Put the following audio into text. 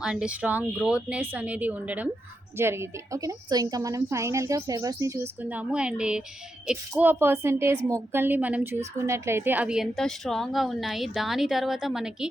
And strong growthness అనేది ఉండడం జరిగింది. ఓకేనా? సో ఇంకా మనం ఫైనల్గా ఫ్లవర్స్ని చూసుకుందాము. అండ్ ఎక్కువ పర్సంటేజ్ మొక్కల్ని మనం చూసుకున్నట్లయితే అవి ఎంత స్ట్రాంగ్గా ఉన్నాయి, దాని తర్వాత మనకి.